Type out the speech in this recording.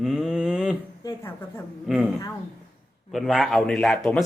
ม ยายเฒ่ากับเฒ่าแม่เฮา เพิ่นว่าเอานี่ละตัวมัน